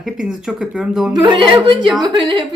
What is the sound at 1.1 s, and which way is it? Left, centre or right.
A woman's voice, right.